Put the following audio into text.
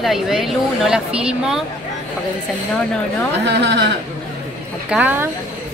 Y Belu, no la filmo porque dicen no, no, no. Acá.